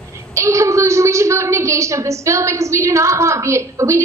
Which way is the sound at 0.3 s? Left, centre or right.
Right.